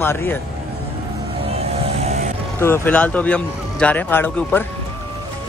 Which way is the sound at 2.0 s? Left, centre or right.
Right.